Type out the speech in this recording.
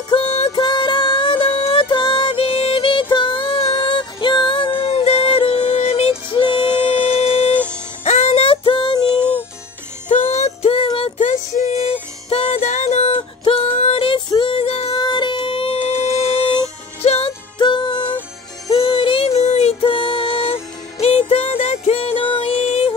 こからの旅人呼んでる道、あなたにとって私ただの通りすがり。ちょっと振り向いてみただけのいい。